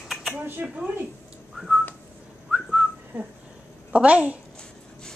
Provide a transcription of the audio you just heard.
Where's your booty? Bye-bye.